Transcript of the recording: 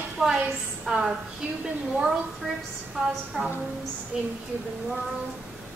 Likewise, Cuban laurel thrips cause problems in Cuban laurel.